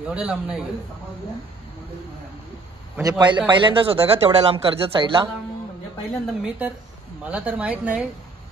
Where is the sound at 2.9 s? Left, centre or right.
Centre.